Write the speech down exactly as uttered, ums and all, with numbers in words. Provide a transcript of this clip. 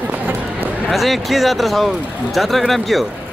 अझ यहाँ के जात्रा छ? जात्राको नाम के हो?